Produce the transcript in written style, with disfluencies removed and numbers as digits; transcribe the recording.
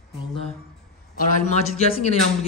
Vallahi. Arayalım acil gelsin gene yağmur.